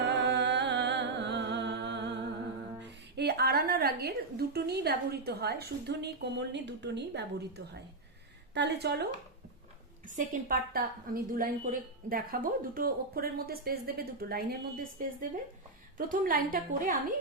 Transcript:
এই আরানা রাগের দুটো নিয়েই ব্যবহৃত হয়, শুদ্ধ নি কোমল নি দুটো নিয়েই ব্যবহৃত হয়। তাহলে চলো সেকেন্ড পার্টটা আমি দু লাইন করে দেখাবো। দুটো অক্ষরের মধ্যে স্পেস দেবে, দুটো লাইনের মধ্যে স্পেস দেবে। প্রথম লাইনটা করে আমি